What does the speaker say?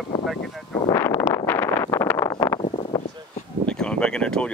Back in that door. They coming back in there toward you.